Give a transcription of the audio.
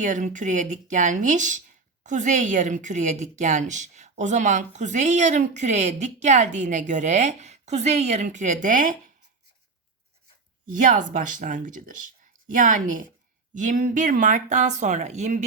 Yarımküreye dik gelmiş? Kuzey yarımküreye dik gelmiş. O zaman kuzey yarımküreye dik geldiğine göre kuzey yarımkürede yaz başlangıcıdır. Yani 21 Mart'tan sonra 21